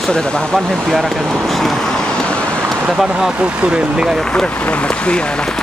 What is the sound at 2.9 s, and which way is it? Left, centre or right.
Speech, centre.